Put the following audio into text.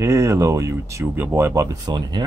Hello YouTube, your boy Bobby Son here.